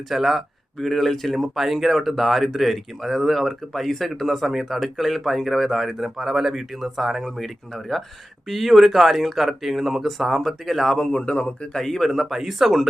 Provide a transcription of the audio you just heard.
ചില വീടുകളിൽ ചെല്ലുമ്പോൾ ഭയങ്കരമായിട്ട് ദാരിദ്ര്യമായിരിക്കും. അതായത് അവർക്ക് പൈസ കിട്ടുന്ന സമയത്ത് അടുക്കളയിൽ ഭയങ്കരമായ ദാരിദ്ര്യം, പല പല വീട്ടിൽ നിന്ന് സാധനങ്ങൾ മേടിക്കേണ്ട വരിക. അപ്പോൾ ഈ ഒരു കാര്യങ്ങൾ കറക്റ്റ് ചെയ്യുമെങ്കിൽ നമുക്ക് സാമ്പത്തിക ലാഭം കൊണ്ട് നമുക്ക് കൈ വരുന്ന പൈസ കൊണ്ട്.